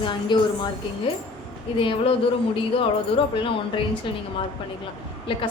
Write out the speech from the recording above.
அங்கே ஒரு மார்க்கிங்கு. இது எவ்வளோ தூரம் முடியுதோ அவ்வளோ தூரம், அப்படின்னா 1.5 இன்ச்சில் நீங்கள் மார்க் பண்ணிக்கலாம். இல்லை.